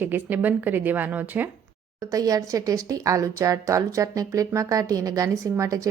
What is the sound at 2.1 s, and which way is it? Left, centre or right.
A woman's voice, right.